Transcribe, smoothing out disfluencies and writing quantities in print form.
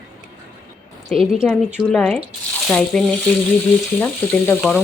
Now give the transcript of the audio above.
তো এদিকে আমি চুলায় ফ্রাই প্যানে তেল দিয়ে দিয়েছিলাম, তো তেলটা গরম।